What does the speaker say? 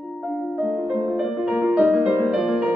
(no speech)